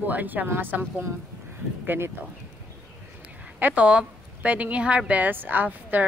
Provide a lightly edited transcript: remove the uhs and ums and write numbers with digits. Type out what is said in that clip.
Buwan siya mga 10 ganito. Ito, pwedeng i-harvest after.